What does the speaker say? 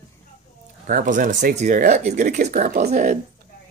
Grandpa's in the safety area. Oh, he's gonna kiss Grandpa's head.